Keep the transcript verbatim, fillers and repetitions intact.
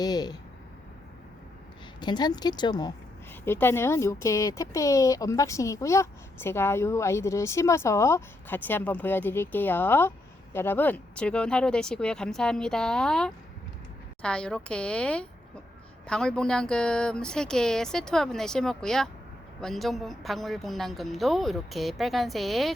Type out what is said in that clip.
괜찮겠죠 뭐. 일단은 이렇게 택배 언박싱이고요. 제가 요 아이들을 심어서 같이 한번 보여드릴게요. 여러분 즐거운 하루 되시고요. 감사합니다. 자, 요렇게 방울복랑금 세 개 세트 화분에 심었고요. 원종 방울복랑금도 이렇게 빨간색.